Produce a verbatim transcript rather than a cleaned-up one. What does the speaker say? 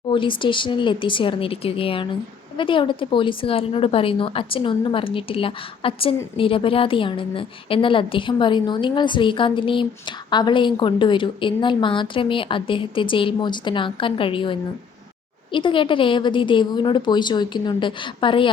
Police സ്റ്റേഷനിൽ എത്തിച്ചേർന്നിരിക്കുകയാണ്. രേവതി അവിടുത്തെ പോലീസുകാരനോട് പറയുന്നു, അച്ഛൻ ഒന്നും അറിഞ്ഞിട്ടില്ല, അച്ഛൻ നിരപരാധിയാണെന്ന്. എന്നാൽ അദ്ദേഹം പറയുന്നു, നിങ്ങൾ ശ്രീകാന്തിനെയും അവളെയും കൊണ്ടുവരൂ, എന്നാൽ മാത്രമേ അദ്ദേഹത്തെ ജയിൽ മോചിതനാക്കാൻ കഴിയൂ എന്ന്. ഇത് കേട്ട രേവതി ദേവുവിനോട് പോയി ചോദിക്കുന്നുണ്ട്, പറയുക.